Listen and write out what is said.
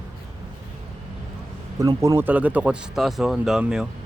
Punong-puno talaga to kasi sa taas oh, ang dami oh.